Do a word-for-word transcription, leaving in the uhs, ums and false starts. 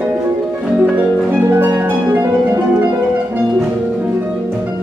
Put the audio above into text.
(no speech)